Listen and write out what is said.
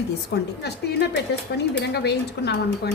తీసుకోండి. స్టీమర్ పెట్టేసుకొని ఈ విధంగా వేయించుకున్నాం అనుకోండి.